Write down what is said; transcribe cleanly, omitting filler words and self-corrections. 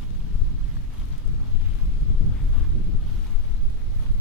(no speech)